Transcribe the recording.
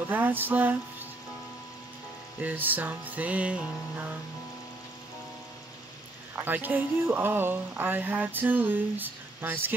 That's left is something numb. I gave you all I had to lose. My skin.